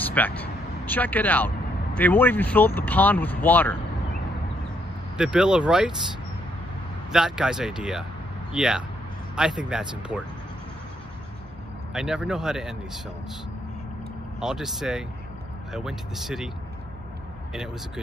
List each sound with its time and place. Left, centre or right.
0.0 s vehicle: centre
0.4 s speech: centre
5.1 s speech: centre
7.1 s speech: centre
11.9 s speech: centre
14.4 s speech: centre